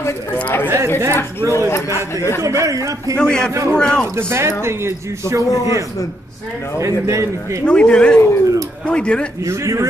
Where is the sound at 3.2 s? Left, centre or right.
Centre.